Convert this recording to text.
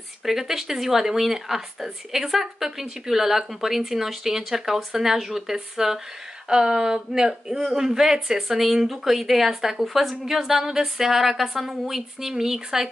Pregătește ziua de mâine astăzi. Exact pe principiul ăla cum părinții noștri încercau să ne ajute, să ne învețe, să ne inducă ideea asta cu fă ghiozdanul de seara ca să nu uiți nimic, să ai